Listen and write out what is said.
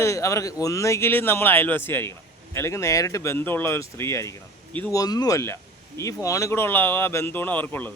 അവർക്ക് ഒന്നുകിൽ നമ്മൾ അയൽവാസിയായിരിക്കണം, അല്ലെങ്കിൽ നേരിട്ട് ബന്ധമുള്ള ഒരു സ്ത്രീ ആയിരിക്കണം. ഇത് ഒന്നുമല്ല, ഈ ഫോണിൽ കൂടെ ഉള്ള ആ ബന്ധമാണ് അവർക്കുള്ളത്.